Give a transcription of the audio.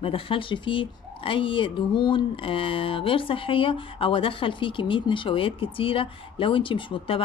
ما ادخلش فيه اي دهون غير صحية، أو ادخل فيه كمية نشويات كتيرة لو انت مش متبعة.